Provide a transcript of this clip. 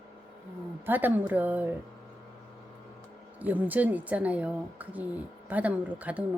바닷물을 염전 있잖아요. 거기 바닷물을 가둬.